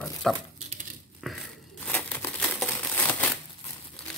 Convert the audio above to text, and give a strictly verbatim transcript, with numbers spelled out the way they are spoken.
Mantap.